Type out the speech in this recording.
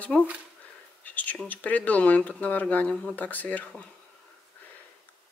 Возьму. Сейчас что-нибудь придумаем тут наварганим. Вот так сверху.